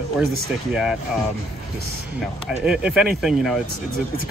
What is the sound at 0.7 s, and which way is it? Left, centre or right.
Speech, centre.